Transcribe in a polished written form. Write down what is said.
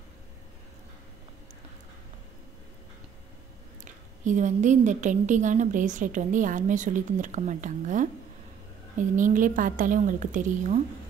இது வந்து இந்த ட்ரெண்டிங்கான பிரேஸ்லெட் வந்து யாருமே சொல்லி தந்திருக்க மாட்டாங்க. இது நீங்களே பார்த்தாலே உங்களுக்கு தெரியும்.